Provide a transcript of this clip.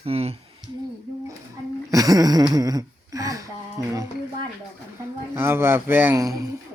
นี่อยู่อัน บ้านก็บ่อยู่บ้านดอกอันคันว่า เอาป้าแป้ง